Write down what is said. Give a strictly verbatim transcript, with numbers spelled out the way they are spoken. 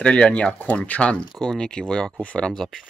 Streljanje končan. Ko neki vojak huferam za.